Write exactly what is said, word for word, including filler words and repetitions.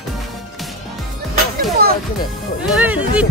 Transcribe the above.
Isn't it?